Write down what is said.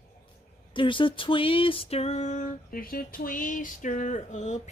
There's a twister. There's a twister up.